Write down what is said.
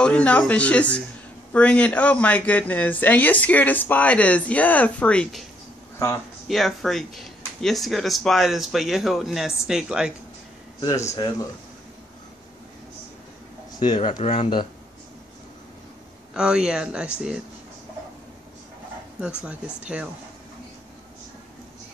Holding up and she's bringing, oh my goodness. And you're scared of spiders. You're a freak. Huh? You're a freak. You're scared of spiders, but you're holding that snake like. There's his head, look. See it wrapped around the. Oh yeah, I see it. Looks like his tail.